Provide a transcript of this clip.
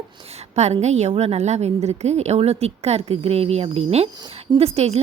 பாருங்கள் எவ்வளோ நல்லா வெந்திருக்கு, எவ்வளோ திக்காக இருக்குது கிரேவி அப்படின்னு. இந்த ஸ்டேஜில்.